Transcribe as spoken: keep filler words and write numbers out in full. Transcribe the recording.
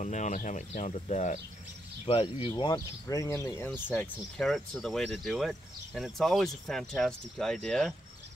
Now, and I haven't counted that. But you want to bring in the insects, and carrots are the way to do it. And it's always a fantastic idea.